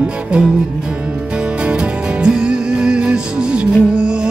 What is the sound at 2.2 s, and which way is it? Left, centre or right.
Music, centre.